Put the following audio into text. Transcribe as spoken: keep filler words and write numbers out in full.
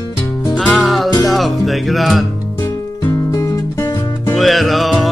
I love the Grant. We're all.